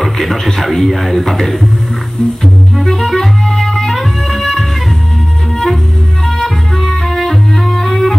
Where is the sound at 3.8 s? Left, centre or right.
Centre.